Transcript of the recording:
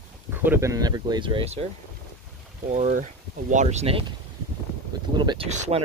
Could have been an Everglades racer or a water snake. Looked a little bit too slender.